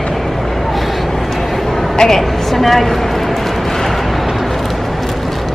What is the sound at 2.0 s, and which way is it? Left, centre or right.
Speech, centre.